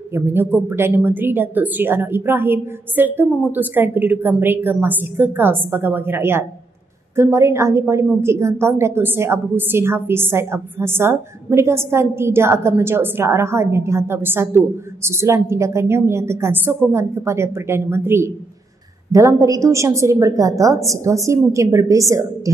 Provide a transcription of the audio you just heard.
Yang menyokong Perdana Menteri Datuk Seri Anwar Ibrahim serta memutuskan kedudukan mereka masih kekal sebagai wakil rakyat. Kemarin, Ahli Parlimen Bukit Gantang Datuk Syed Abu Hussin Hafiz Syed Abu Fasal menegaskan tidak akan menjawab surat arahan yang dihantar Bersatu susulan tindakannya menyatakan sokongan kepada Perdana Menteri. Dalam pada itu, Shamsuddin berkata situasi mungkin berbeza di